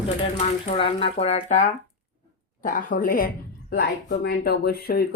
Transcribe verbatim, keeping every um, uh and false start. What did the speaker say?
মাংস রান্না করাটা, তাহলে লাইক কমেন্ট অবশ্যই।